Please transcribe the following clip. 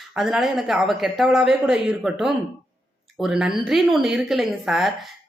அதனால எனக்கு அவ கெட்டவளாவே கூட இருக்கட்டும், ஒரு நன்றின்னு ஒன்று இருக்குல்லைங்க சார்.